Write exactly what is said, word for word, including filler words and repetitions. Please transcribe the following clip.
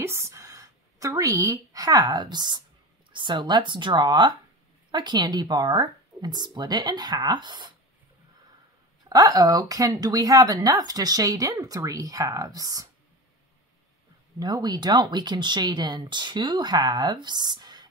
Three halves. So let's draw a candy bar and split it in half. Uh-oh, can do we have enough to shade in three halves? No, we don't. We can shade in two halves.